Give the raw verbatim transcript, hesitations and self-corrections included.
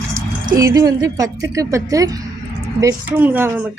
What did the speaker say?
இது வந்து பத்துக்கு பத்து பெட்ரூம் தான் நமக்கு.